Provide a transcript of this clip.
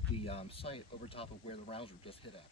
The sight over top of where the rounds were just hit at.